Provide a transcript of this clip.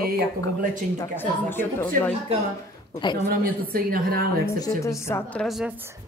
Jako v oblečení, tak já jsem se tak jako převlíkala. No, ono mě to celý nahrálo, jak se Můžete převlíkala. Zatržet.